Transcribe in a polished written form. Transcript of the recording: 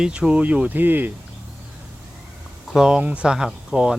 ชูอยู่ที่ คลองสหกรณ์